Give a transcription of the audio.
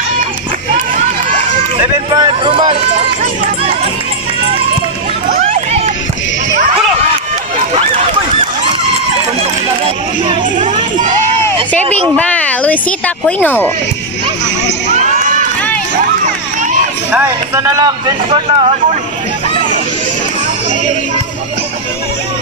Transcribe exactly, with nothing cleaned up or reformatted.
Seven five, Roman. Serving by Luisita Quino. Nine, isa na lang. Change court na, habol.